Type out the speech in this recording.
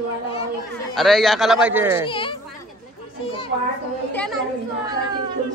अरे या काला पाहिजे.